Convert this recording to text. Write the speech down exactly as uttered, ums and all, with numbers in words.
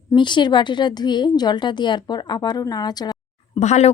মিক্সির বাটিটা ধুয়ে জলটা দেওয়ার পর আবারও নাড়াচাড়া ভালো।